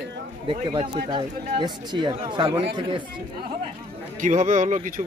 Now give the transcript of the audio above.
দেখতে পাচ্ছি, তাই এসছি আর কি, শালবনি থেকে এসছি। কিভাবে হলো কিছু?